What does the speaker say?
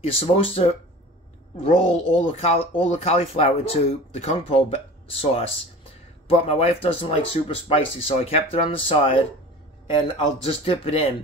You're supposed to roll all the cauliflower into the Kung Pao sauce, but my wife doesn't like super spicy, so I kept it on the side, and I'll just dip it in.